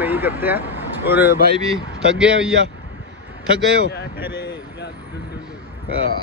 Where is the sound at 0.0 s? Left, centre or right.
Centre.